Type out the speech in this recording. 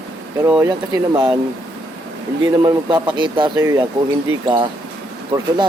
Pero yan kasi naman, hindi naman magpapakita sa iyo yan kung hindi ka kursunado.